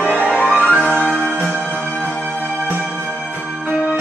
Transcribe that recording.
(no speech)